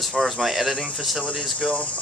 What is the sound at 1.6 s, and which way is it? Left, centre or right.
Speech, left.